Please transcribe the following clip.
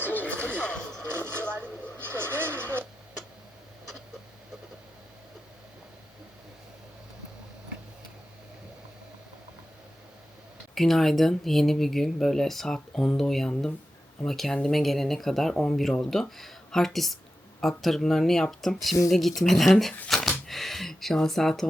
Günaydın. Yeni bir gün. Böyle saat 10'da uyandım. Ama kendime gelene kadar 11 oldu. Hard disk aktarımlarını yaptım. Şimdi gitmeden şu an saat